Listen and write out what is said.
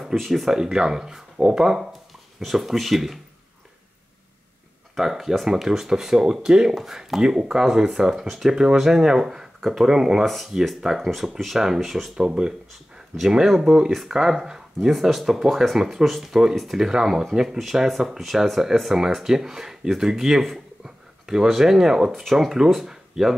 Включиться и глянуть. Опа, ну что, включили. Так, я смотрю, что все окей. И указываются, ну, те приложения, которым у нас есть. Так, ну что, включаем еще, чтобы Gmail был и Skype. Единственное, что плохо, я смотрю, что из Телеграма вот не включается, включаются смс-ки. Из других приложения, вот в чем плюс, я